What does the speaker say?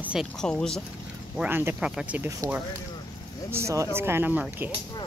Said cows were on the property before, so it's kind of murky.